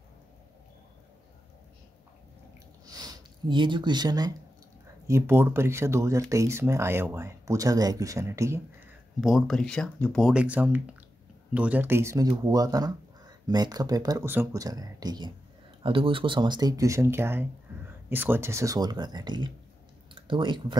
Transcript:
ये जो क्वेश्चन है ये बोर्ड परीक्षा 2023 में आया हुआ है, पूछा गया क्वेश्चन है, ठीक है। बोर्ड परीक्षा जो बोर्ड एग्जाम 2023 में जो हुआ था ना मैथ का पेपर, उसमें पूछा गया है, ठीक है। अब देखो इसको समझते हैं क्वेश्चन क्या है, इसको अच्छे से सोल्व करते हैं, ठीक है। तो एक।